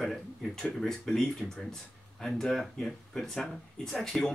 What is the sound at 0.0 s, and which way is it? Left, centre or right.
Speech, centre.